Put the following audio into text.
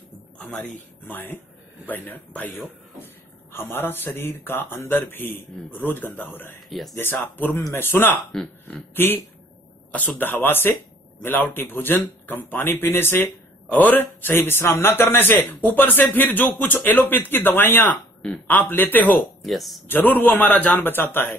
हमारी माएँ, बहनों, भाइयों, हमारा शरीर का अंदर भी रोज गंदा हो रहा है। जैसा आप पूर्व में सुना कि अशुद्ध हवा से, मिलावटी भोजन, कम पानी पीने से और सही विश्राम न करने से, ऊपर से फिर जो कुछ एलोपैथ की दवाइयां आप लेते हो, जरूर वो हमारा जान बचाता है।